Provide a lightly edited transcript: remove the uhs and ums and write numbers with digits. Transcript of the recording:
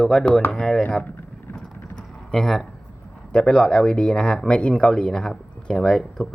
ก็ดูนี่ให้เลยครับ นี่ฮะ จะเป็นหลอด LED นะฮะ Made in เกาหลีนะครับ เขียนไว้ทุก